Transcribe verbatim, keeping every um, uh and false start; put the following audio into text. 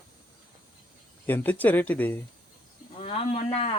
ఎంత ఇచ్చా రేట్ ఇది? ఆ, మొన్న.